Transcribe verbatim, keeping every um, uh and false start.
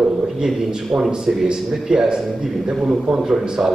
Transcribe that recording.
Olur. yedi inç, on inç seviyesinde P L C'nin dibinde bunun kontrolünü sağlayan.